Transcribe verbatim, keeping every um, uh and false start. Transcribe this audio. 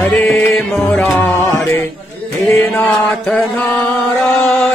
हरे मुरारे हे नाथ नारायण।